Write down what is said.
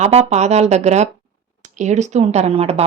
బాబా పాదాల దగ్గర ఏడుస్తూ ఉంటారనమాట.